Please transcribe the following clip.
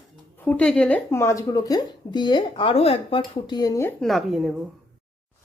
ফুটে গেলে মাছগুলোকে দিয়ে আরও একবার ফুটিয়ে নিয়ে নামিয়ে নেব।